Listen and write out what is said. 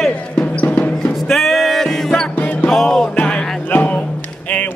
Steady rocking all night long. And